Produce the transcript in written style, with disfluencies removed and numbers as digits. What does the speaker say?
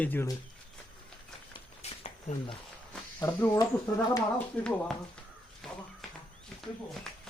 കേജുകള് എന്താ അവിടെ ബ്രൂണ പുസ്തകം പാടാ, സ്കൂളിൽ പോവാ, സ്കൂളിൽ പോവാ.